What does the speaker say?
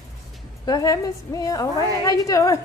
Go ahead, Miss Mia. All right, how you doing?